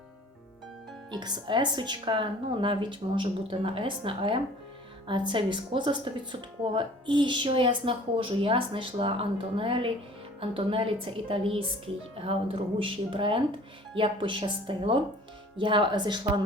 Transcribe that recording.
XS, ну, навіть може бути на S, на M. Це віскоза 100%. І що я знаходжу? Я знайшла Антонелі. Антонелі — це італійський дорогущий бренд. Як пощастило. Я зайшла.